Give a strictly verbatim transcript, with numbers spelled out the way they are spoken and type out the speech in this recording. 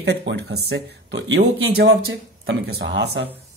એક જ પોઈન્ટ ખસશે. તો એવો ક્યાંય જવાબ છે? તમે કહેશો હા સર.